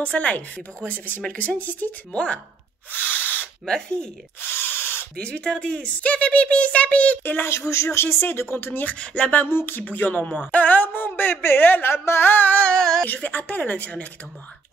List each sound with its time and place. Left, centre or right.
0.0 s a woman's voice: left
2.1 s a woman's voice: left
2.9 s a sound: left
3.6 s speech: centre
4.4 s drill: left
5.2 s a woman's voice: centre
7.7 s speech: left
8.8 s a woman's voice: left
9.4 s a woman's voice: left
10.2 s a sound: left
11.9 s a sound: left
12.7 s whimper: centre
13.0 s a woman's voice: left